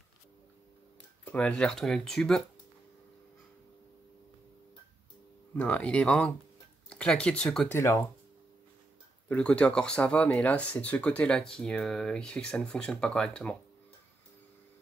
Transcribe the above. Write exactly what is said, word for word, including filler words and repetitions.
On va déjà retourner le tube. Non, il est vraiment claqué de ce côté-là. Hein. De l'autre côté encore ça va, mais là c'est de ce côté-là qui, euh, qui fait que ça ne fonctionne pas correctement.